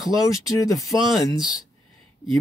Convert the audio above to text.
close to the funds, you